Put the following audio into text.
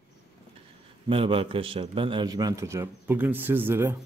Merhaba arkadaşlar, ben Ercüment Hoca. Bugün sizlere